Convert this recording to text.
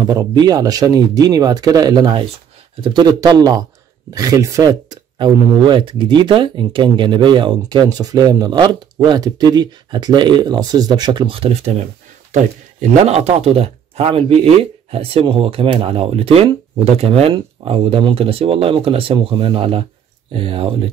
بربيه علشان يديني بعد كده اللي أنا عايزه. هتبتدي تطلع خلفات أو نموات جديدة ان كان جانبيه أو ان كان سفليه من الأرض، وهتبتدي هتلاقي القصيص ده بشكل مختلف تماما. طيب اللي أنا قطعته ده هعمل بيه إيه؟ هقسمه هو كمان على عقلتين، وده كمان، أو ده ممكن اسيبه، والله ممكن اقسمه كمان على عقلتين.